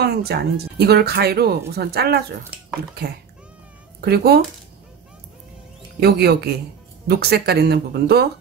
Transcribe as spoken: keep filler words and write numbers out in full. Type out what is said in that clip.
인지 아닌지 이걸 가위로 우선 잘라줘요. 이렇게. 그리고 여기 여기 녹색깔 있는 부분도.